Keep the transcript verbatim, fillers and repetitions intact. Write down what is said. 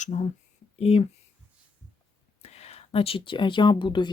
І, значить, я буду.